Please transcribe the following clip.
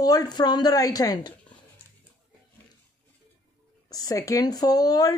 Fold from the right hand. Second fold.